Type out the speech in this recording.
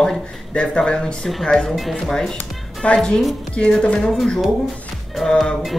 Deve estar valendo uns R$ 5 ou um pouco mais. Padim, que ainda também não viu o jogo. O